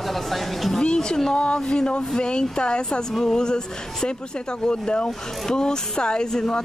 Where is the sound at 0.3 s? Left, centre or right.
Centre.